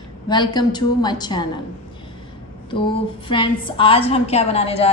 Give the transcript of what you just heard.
Welcome to my channel. तो friends, आज हम क्या बनाने जा